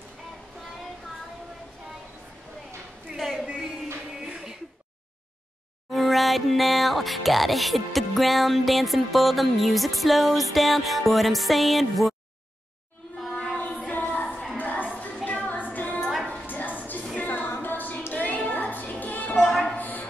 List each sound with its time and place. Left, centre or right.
3.2 s a sound: centre
5.9 s speech: centre
13.2 s child singing: centre
14.1 s music: left
17.5 s a sound: left
18.1 s music: left